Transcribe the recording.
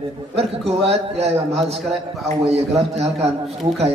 Marka koowaad, Ilaahay baa mahad iskale. Waxaa weeye galabta halkaan iskugu.